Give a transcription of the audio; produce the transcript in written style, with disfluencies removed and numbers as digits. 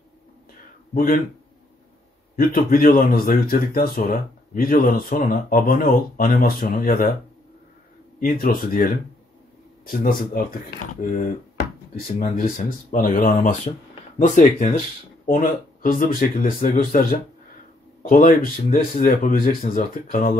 Bugün YouTube videolarınızda yükledikten sonra videoların sonuna abone ol animasyonu ya da introsu diyelim. Siz nasıl artık isimlendirirseniz, bana göre animasyon. Nasıl eklenir? Onu hızlı bir şekilde size göstereceğim. Kolay bir biçimde siz de yapabileceksiniz artık kanallar.